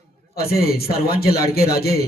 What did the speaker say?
असे सर्वांचे लाडके राजे.